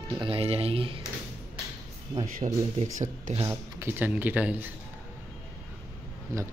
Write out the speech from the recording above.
लगाई जाएंगी। माशाअल्लाह देख सकते हैं आप किचन की टाइल्स लग।